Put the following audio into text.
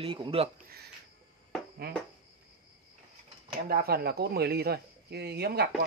Ly cũng được. Ừ. Em đa phần là cốt 10 ly thôi, chứ hiếm gặp con.